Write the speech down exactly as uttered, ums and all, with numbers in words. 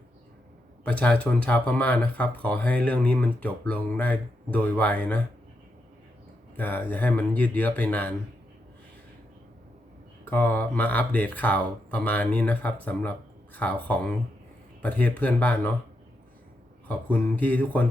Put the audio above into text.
ประชาชนชาวพม่านะครับ ขอให้เรื่องนี้มันจบลงได้โดยไวนะ อย่าอย่าให้มันยืดเยื้อไปนาน ก็มาอัปเดตข่าวประมาณนี้นะครับสำหรับข่าวของ ประเทศเพื่อนบ้านเนาะ ขอบคุณที่ทุกคน